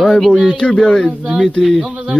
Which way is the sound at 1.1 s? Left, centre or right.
Centre.